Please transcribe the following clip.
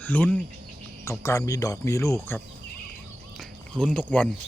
ลุ้น กับการมีดอกมีลูกครับ ลุ้นทุกวัน